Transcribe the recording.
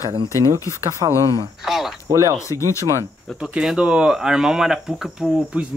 Cara, não tem nem o que ficar falando, mano. Fala. Ô, Léo, seguinte, mano. Eu tô querendo armar uma arapuca pro